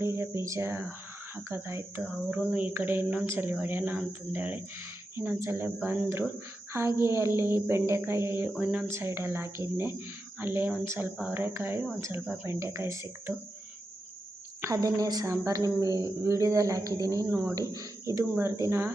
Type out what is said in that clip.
ಈಗ ಬೀಜ ಹಾಕೋದಾಯಿತು. ಅವರೂ ಈ ಕಡೆ ಇನ್ನೊಂದು ಸಲ ಹೊಡ್ಯೋಣ ಅಂತಂದೇಳಿ ಇನ್ನೊಂದು ಸಲ ಬಂದರು. ಹಾಗೆ ಅಲ್ಲಿ ಬೆಂಡೆಕಾಯಿ ಇನ್ನೊಂದು ಸೈಡಲ್ಲಿ ಹಾಕಿದ್ನೆ. ಅಲ್ಲಿ ಒಂದು ಸ್ವಲ್ಪ ಅವರೆಕಾಯಿ, ಒಂದು ಸ್ವಲ್ಪ ಬೆಂಡೆಕಾಯಿ ಸಿಕ್ತು. ಅದನ್ನೇ ಸಾಂಬಾರು ನಿಮ್ಮ ವೀಡಿಯೋದಲ್ಲಿ ಹಾಕಿದ್ದೀನಿ ನೋಡಿ. ಇದು ಮರುದಿನ.